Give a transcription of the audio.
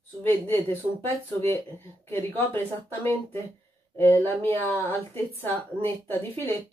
Vedete, su un pezzo che ricopre esattamente la mia altezza netta di filetto.